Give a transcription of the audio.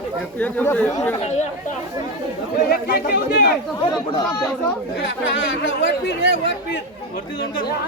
वरती.